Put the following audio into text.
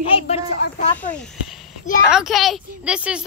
Hey, but it's our property. Yeah. Okay, this is.